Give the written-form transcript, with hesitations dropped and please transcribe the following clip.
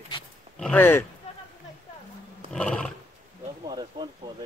Eh. Lazima respond for the.